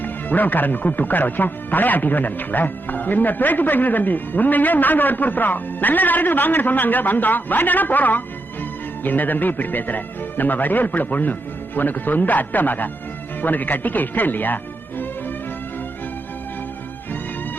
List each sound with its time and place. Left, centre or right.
0.0 s speech: left